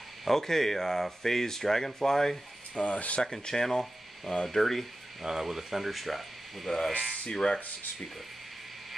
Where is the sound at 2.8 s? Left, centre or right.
Left.